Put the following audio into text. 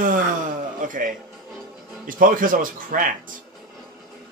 Okay. It's probably because I was cracked.